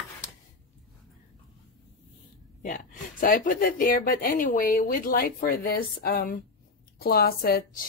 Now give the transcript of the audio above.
Yeah, so I put that there. But anyway, we'd like for this closet.